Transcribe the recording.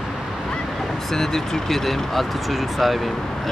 3 senedir Türkiye'deyim, 6 çocuk sahibiyim.